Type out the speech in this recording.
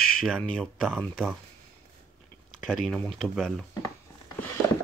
Anni 80, carino, molto bello.